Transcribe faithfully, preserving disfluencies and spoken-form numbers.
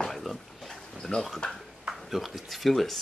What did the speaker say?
העולם, און דערנאך דורך די תפילות.